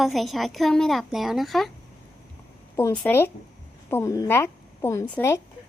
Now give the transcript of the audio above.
สายชาร์จเครื่องไม่ดับแล้วนะคะ ปุ่ม select ปุ่ม back ปุ่ม select.